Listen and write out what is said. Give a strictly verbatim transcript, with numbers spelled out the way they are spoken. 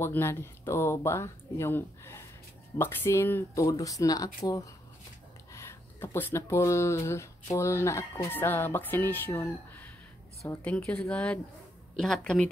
Na dito ba yung vaccine, tudos na ako. Tapos na full, full na ako sa vaccination. So, thank you God. Lahat kami.